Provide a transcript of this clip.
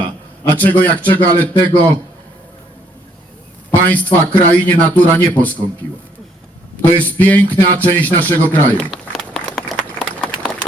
A czego jak czego, ale tego państwa krainie natura nie poskąpiła. To jest piękna część naszego kraju.